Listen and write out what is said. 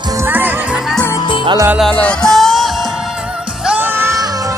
Halo, halo, halo.